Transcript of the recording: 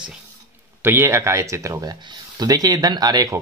तो ये एक आयत चित्र हो गया। तो देखिए ये दंड आरेख हो।